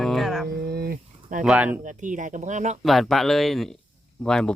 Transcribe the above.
กะดำ หว่าน ก็ที่ใดก็บ่งามเนาะ หว่านปะเลย หว่านบ่